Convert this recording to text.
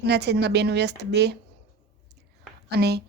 1ના છેદમાં 2નું વ્યસ્ત 2 અને.